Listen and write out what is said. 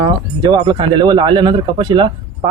जेव्हा आपलं खांद्या लेवल आल्यानंतर कपाशीला.